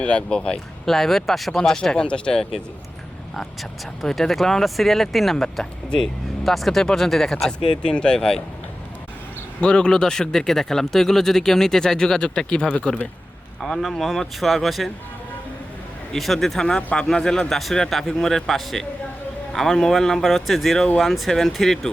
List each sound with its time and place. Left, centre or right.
0.0 s speech: centre
0.9 s speech: centre
3.3 s speech: centre
7.8 s speech: centre
9.6 s speech: centre
13.6 s speech: centre
16.1 s speech: centre
16.6 s speech: centre
17.6 s speech: centre